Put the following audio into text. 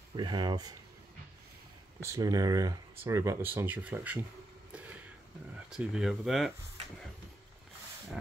We have the saloon area. Sorry about the sun's reflection. TV over there.